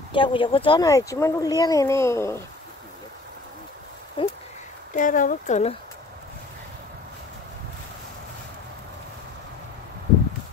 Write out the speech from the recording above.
Cha của cháu có chó này chỉ mới lúc lia này nè. Cha đâu lúc cỡ nó.